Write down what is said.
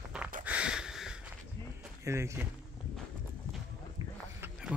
ये देखिए।